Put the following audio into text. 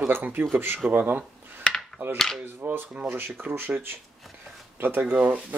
Taką piłkę przyszykowaną, ale że to jest wosk, on może się kruszyć, dlatego